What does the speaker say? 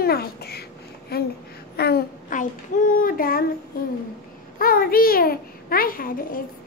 Night, and I pull them in. Oh dear, my head is.